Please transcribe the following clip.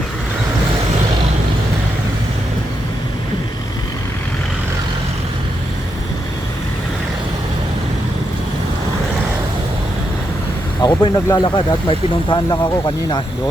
Ako po'y naglalakad at may pinuntahan lang ako kanina doon.